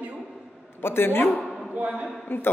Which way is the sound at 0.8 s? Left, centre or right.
Left.